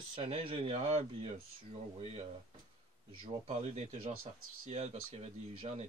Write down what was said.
C'est un ingénieur, bien sûr, oui. Je vais parler d'intelligence artificielle parce qu'il y avait des gens.